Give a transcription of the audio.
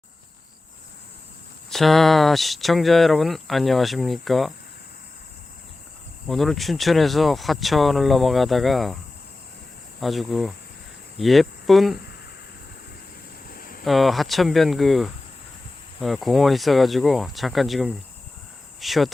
자, 시청자 여러분 안녕하십니까? 오늘은 춘천에서 화천을 넘어가다가 아주 그 예쁜 하천변 공원 있어가지고 잠깐 지금 쉬었다.